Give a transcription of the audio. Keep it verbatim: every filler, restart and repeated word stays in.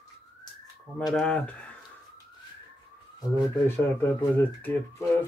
Kamerát. Azóta is eltelt vagy egy-két perc.